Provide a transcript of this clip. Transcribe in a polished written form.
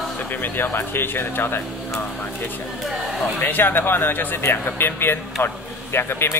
这边边地方把它贴一圈的胶带啊，把它贴起来。哦，等一下的话呢，就是两个边边，哦，两个边边。